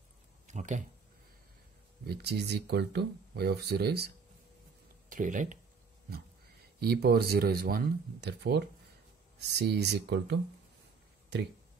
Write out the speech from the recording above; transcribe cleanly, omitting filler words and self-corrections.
Okay, which is equal to y of 0 is 3, right? Now e power 0 is 1, therefore c is equal to 3.